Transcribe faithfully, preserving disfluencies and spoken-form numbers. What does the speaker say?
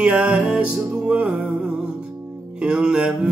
Eyes of the world, he'll never.